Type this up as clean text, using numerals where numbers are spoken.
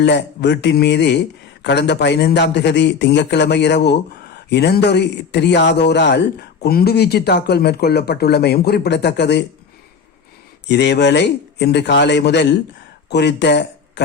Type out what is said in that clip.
வீட்டின் மீது கடந்த 15ஆம் திகதி திங்கட்கிழமை இரவு இனந்தொறி தெரியாதோரால் குண்டுவீச்சு தாக்கல் மேற்கொள்ளப்பட்டுள்ளமையும் குறிப்பிடத்தக்கது. இதேவேளை இன்று காலை முதல் குறித்த